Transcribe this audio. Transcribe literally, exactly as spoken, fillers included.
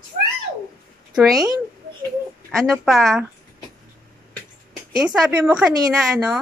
Train. Train? Ano pa? Yung sabi mo kanina, ano?